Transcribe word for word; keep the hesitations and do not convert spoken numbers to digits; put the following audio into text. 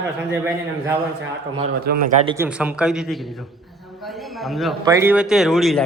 સંજયભાઈને આમ જવાનું છે આટો મારવા. તો અમે ગાડી કેમ સમકાવી દીધી કે દીધું, સમજો પડી હોય તે રૂડી લાગે.